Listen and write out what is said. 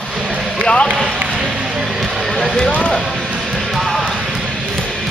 有。